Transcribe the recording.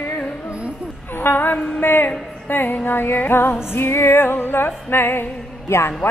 I'm everything I am 'cause you love me. Yan.